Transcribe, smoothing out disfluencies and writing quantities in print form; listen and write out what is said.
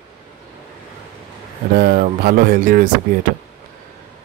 এটা ভালো healthy recipe এটা।